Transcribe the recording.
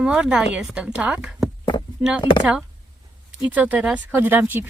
Morda jestem, tak? No i co? I co teraz? Chodź, dam ci.